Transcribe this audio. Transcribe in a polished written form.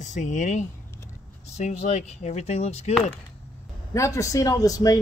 See any? Seems like everything looks good. Now after seeing all this